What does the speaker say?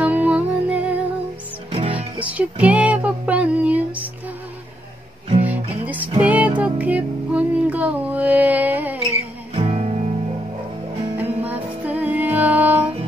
Someone else, 'cause you gave a brand new start, and this fear to keep on going. I'm after your